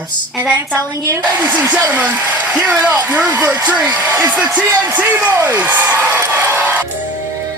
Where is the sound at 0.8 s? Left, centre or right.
Right.